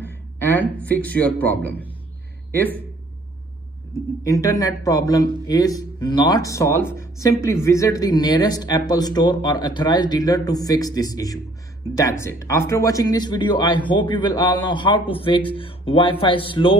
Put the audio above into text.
and fix your problem. If internet problem is not solved, simply visit the nearest Apple store or authorized dealer to fix this issue. That's it. After watching this video, I hope you will all know how to fix Wi-Fi slow.